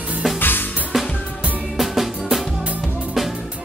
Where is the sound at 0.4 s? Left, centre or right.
Left.